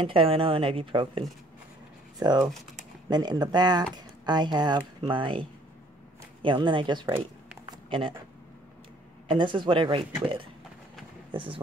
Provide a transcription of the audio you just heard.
And Tylenol and ibuprofen. So then in the back, I have my, you know, and then I just write in it. And this is what I write with. This is